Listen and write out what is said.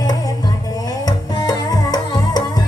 Eman-eman.